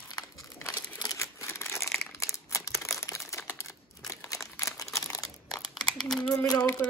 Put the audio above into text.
You want me to open